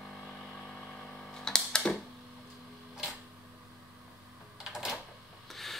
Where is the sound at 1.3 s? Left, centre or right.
Centre.